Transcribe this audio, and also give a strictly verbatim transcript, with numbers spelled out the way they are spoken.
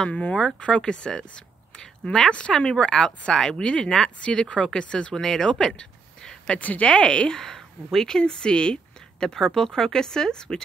More crocuses. Last time we were outside, we did not see the crocuses when they had opened. But today, we can see the purple crocuses. We